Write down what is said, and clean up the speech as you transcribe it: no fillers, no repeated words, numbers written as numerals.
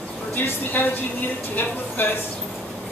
Produce the energy needed to hit the face.